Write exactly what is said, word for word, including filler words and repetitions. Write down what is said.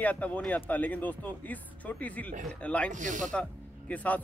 आता, वो नहीं आता, लेकिन दोस्तों इस छोटी सी लाइन के पता के साथ।